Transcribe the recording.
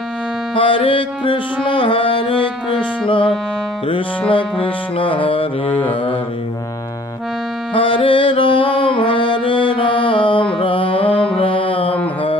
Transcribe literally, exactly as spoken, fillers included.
Hare Krishna Hare Krishna Krishna Krishna Hare Hare, Hare Ram Hare Ram Ram Ram.